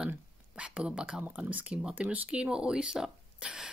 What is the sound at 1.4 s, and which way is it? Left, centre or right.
Speech, right.